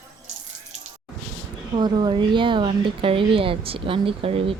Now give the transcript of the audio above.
ஒரு வழியாக வண்டி கழுவியாச்சு. வண்டி கழுவி.